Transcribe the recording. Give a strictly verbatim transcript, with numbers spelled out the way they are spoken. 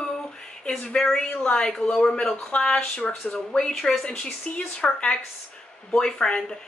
Is very like lower middle class. She works as a waitress and she sees her ex-boyfriend.